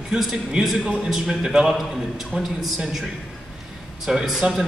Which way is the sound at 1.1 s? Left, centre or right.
Centre.